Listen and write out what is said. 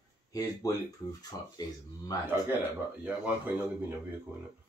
His bulletproof truck is mad. Yeah, I get that, but yeah, at one point you're gonna be in your vehicle, innit?